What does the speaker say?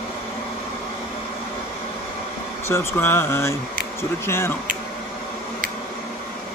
Subscribe to the channel.